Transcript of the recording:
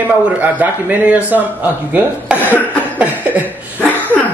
Came out with a documentary or something. Oh, you good?